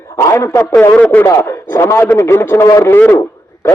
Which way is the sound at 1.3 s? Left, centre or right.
Left.